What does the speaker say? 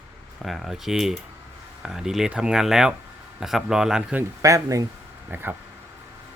โอเค รีเลย์ทำงานแล้วนะครับ รอ run เครื่องอีกแป๊บหนึ่งนะครับ